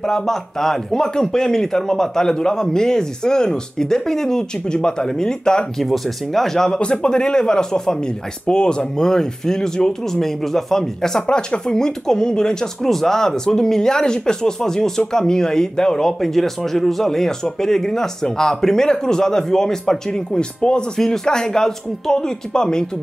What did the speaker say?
Para a batalha. Uma campanha militar, uma batalha durava meses, anos, e dependendo do tipo de batalha militar em que você se engajava, você poderia levar a sua família, a esposa, mãe, filhos e outros membros da família. Essa prática foi muito comum durante as cruzadas, quando milhares de pessoas faziam o seu caminho aí da Europa em direção a Jerusalém, a sua peregrinação. A primeira cruzada viu homens partirem com esposas, filhos carregados com todo o equipamento.